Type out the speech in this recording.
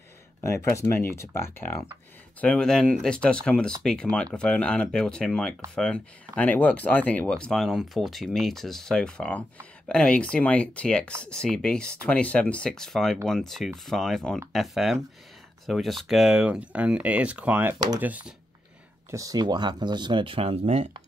And I press menu to back out. So then this does come with a speaker microphone and a built-in microphone, and it works, I think it works fine on 40 meters so far. But anyway, you can see my TXCB, 2765125 on FM. So we just go, and it is quiet, but we'll just see what happens. I'm just going to transmit.